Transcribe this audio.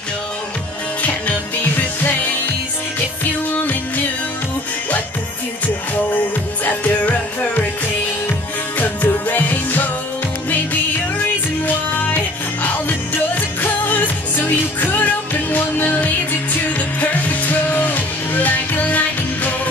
No, cannot be replaced. If you only knew what the future holds. After a hurricane comes a rainbow. Maybe a reason why all the doors are closed, so you could open one that leads you to the perfect road. Like a lightning bolt.